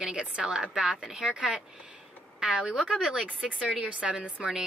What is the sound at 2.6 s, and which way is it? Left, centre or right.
A woman's voice, centre.